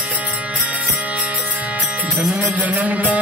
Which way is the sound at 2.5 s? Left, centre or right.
Right.